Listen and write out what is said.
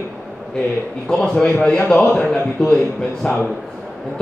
Y cómo se va irradiando a otras latitudes impensables.